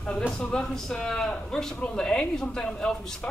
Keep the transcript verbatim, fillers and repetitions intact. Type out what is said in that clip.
Nou, de rest van de dag is uh, workshop ronde één, die is om meteen om elf uur start.